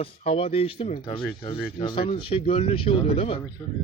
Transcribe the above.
Hava değişti mi? Tabii. İnsanın şey gönlü şey oluyor değil mi? Tabii.